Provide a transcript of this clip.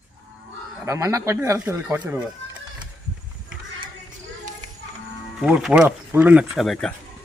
ನಮ್ಮ ಅಣ್ಣ ಕೊಟ್ಟಿದ್ದಾರೆ ಸರ್, ಕೊಟ್ಟಿರೋದು. ಪೂರ ಪೂರ ಫುಲ್ಲು ನಕ್ಷೆ ಬೇಕಾ?